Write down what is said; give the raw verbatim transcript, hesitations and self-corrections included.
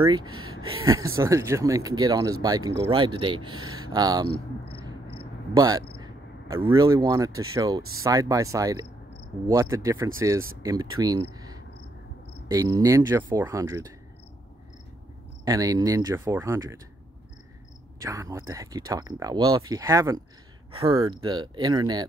So the gentleman can get on his bike and go ride today. Um, but I really wanted to show side by side what the difference is in between a Ninja four hundred and a Ninja four hundred. John, what the heck are you talking about? Well, if you haven't heard the internet